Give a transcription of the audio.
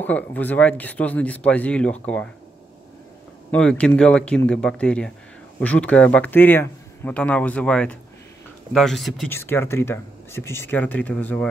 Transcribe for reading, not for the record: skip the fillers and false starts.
Вызывает гистозную дисплазию легкого. Ну и Кингелла кинга бактерия. Жуткая бактерия. Вот она вызывает даже септические артриты. Септические артриты вызывает.